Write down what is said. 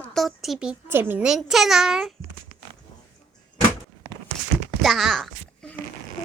또 TV 재밌는 채널. 자.